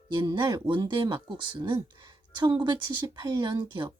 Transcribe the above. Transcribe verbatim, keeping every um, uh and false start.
옛날 원대 막국수는 천구백칠십팔 년 개업.